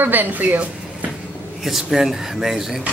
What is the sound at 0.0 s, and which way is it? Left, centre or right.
Speech, right.